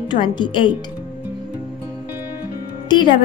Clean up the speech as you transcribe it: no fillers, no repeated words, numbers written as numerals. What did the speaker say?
28.